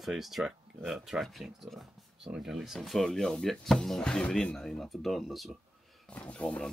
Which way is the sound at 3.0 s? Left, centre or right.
Left.